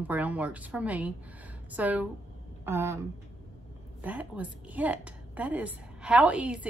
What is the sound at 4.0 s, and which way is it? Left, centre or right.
A woman's voice, centre.